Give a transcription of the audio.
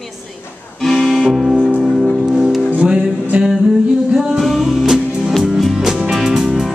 Wherever you go.